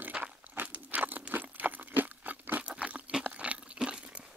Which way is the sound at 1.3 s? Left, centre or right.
Right.